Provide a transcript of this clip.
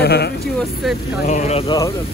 Dorzucił oscypka, nie? Dobra, dobra.